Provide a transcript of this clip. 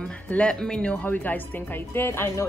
Let me know how you guys think I did. I know